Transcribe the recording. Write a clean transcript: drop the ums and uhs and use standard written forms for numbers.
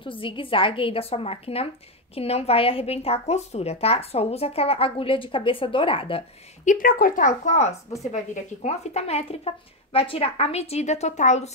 Zigue-zague aí da sua máquina, que não vai arrebentar a costura, tá? Só usa aquela agulha de cabeça dourada. E pra cortar o cós, você vai vir aqui com a fita métrica, vai tirar a medida total do